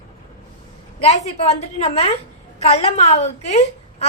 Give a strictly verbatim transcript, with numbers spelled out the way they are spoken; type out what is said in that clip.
Guys, இப்போ வந்துட்டு நம்ம கடல மாவுக்கு.